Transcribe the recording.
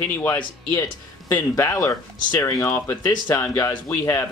Pennywise It Finn Balor staring off, but this time, guys, we have